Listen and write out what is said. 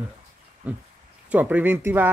Insomma, preventivare.